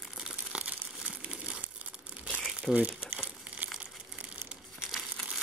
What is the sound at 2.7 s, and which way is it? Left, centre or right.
Crumpling, right.